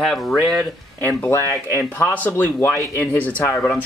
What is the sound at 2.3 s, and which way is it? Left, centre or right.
Speech, left.